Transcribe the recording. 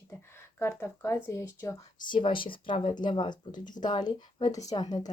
Карта вказує, що всі ваші справи для вас будуть вдалі, ви досягнете.